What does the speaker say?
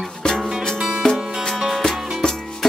(no speech)